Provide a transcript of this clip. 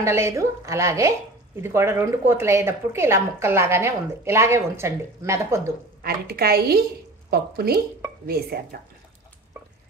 ఉండలేదు. అలాగే ఇది కూడా రెండు కోతలు అయ్యేటప్పటికి ఇలా ముక్కల్లాగానే ఉంది. ఇలాగే ఉంచండి, మెదపొద్దు. అరటికాయ పప్పుని వేసేద్దాం.